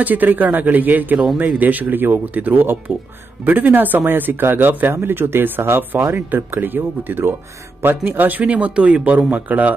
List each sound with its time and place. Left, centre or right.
0.0 s a man's voice: right